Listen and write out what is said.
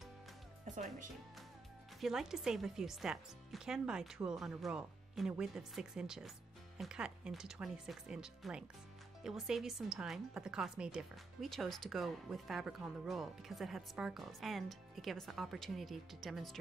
A sewing machine. If you'd like to save a few steps, you can buy tulle on a roll in a width of 6 inches and cut into 26-inch lengths. It will save you some time, but the cost may differ. We chose to go with fabric on the roll because it had sparkles and it gave us an opportunity to demonstrate.